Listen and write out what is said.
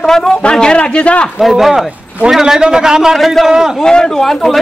તાર ઘેર રાખજે જા. ભાઈ ભાઈ, ઓને લઈ દો ને કામ માર ખાઈ દો. ડોહાન તો.